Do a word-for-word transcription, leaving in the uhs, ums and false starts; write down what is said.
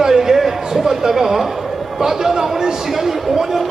에게 속았다가 빠져나오는 시간이 오 년.